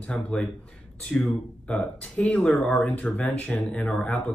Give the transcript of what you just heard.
Template to tailor our intervention and our application.